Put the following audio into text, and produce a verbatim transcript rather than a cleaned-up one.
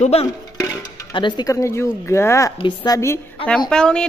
Tuh Bang, ada stikernya juga, bisa ditempel nih.